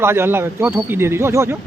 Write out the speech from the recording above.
આજે હલાવે, જો ઠોકી દે, જો જો જો.